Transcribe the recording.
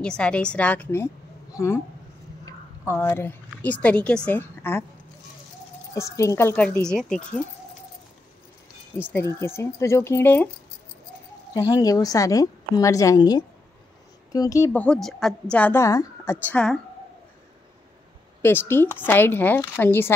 ये सारे इस राख में हैं और इस तरीके से आप स्प्रिंकल कर दीजिए। देखिए इस तरीके से, तो जो कीड़े रहेंगे वो सारे मर जाएंगे, क्योंकि बहुत ज़्यादा अच्छा पेस्टिसाइड है, फंजीसाइड।